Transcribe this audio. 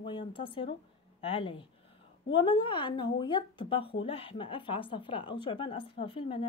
وينتصر عليه. ومن رأى أنه يطبخ لحم أفعى صفراء أو ثعبان أصفر في المنام.